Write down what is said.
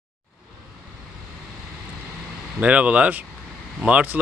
Merhabalar. Martılar.